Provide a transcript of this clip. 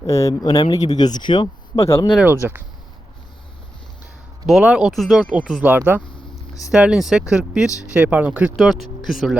Önemli gibi gözüküyor. Bakalım neler olacak. Dolar 34.30'larda. Sterlin ise 41 şey pardon 44 küsürlerde.